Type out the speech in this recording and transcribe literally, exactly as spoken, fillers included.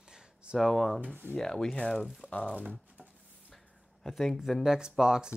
So, um, yeah, we have, um, I think the next box